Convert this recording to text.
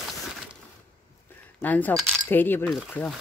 난석 대립을 넣고요.